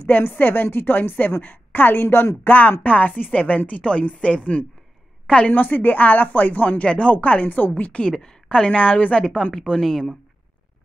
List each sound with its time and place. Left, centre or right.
0.0 s a woman's voice: left
2.4 s speech: left
5.2 s a sound: left
5.5 s speech: left
8.1 s speech: centre
9.4 s a woman's voice: centre